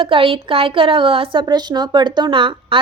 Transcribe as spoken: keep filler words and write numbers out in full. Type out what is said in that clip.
सकाळी काय करावं असा प्रश्न पडतो ना?